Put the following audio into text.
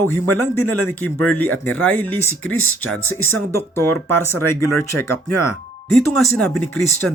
Himalang dinala ni Kimberly at ni Riley si Christian sa isang doktor para sa regular check-up niya. Dito nga sinabi ni Christian